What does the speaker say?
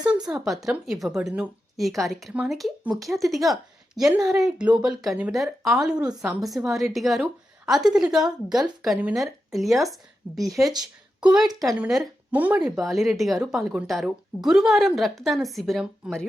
ప్రశంసాపత్రం ఇవ్వబడును. ఈ కార్యక్రమానికి ముఖ్య అతిథిగా NRI global convener Aluru Sambasivareddy గారు, అతిథులుగా Gulf convener Ilyas BH, Kuwait convener Mummadi Balireddy గారు పాల్గొంటారు. గురువారం రక్తదాన శిబిరం మరియు